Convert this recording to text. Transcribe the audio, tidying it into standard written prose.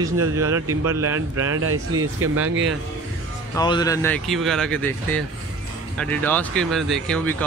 Original जो है ना टिम्बरलैंड ब्रांड है, इसलिए इसके महंगे हैं। आओ ज़रा नाइकी वगैरह के देखते हैं। एडिडास के मैंने देखे हैं, वो भी।